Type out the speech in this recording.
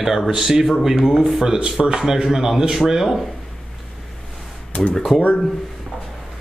And our receiver we move for its first measurement on this rail. We record.